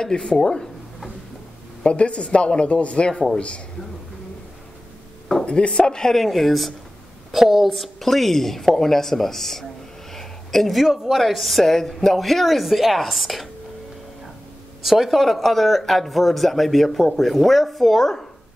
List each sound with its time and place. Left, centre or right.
0.0 s speech: left
0.4 s a sound: centre
1.9 s speech: left
5.4 s a sound: left
5.8 s a woman's voice: centre
6.1 s a woman's voice: centre
10.1 s a sound: centre
10.9 s speech: centre
14.8 s speech: centre